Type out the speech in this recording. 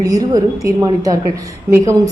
இருவரும் தீர்மானித்தார்கள். மிகவும்.